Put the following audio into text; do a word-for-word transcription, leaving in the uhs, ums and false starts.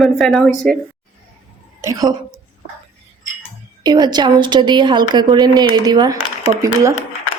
ফেনা হয়েছে দেখো। এবার চামচটা দিয়ে হালকা করে নেড়ে দিবা কপিগুলা।